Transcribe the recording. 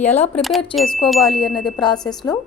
ఎలా ప్రిపేర్ చేసుకోవాలి అన్నది ప్రాసెస్లో.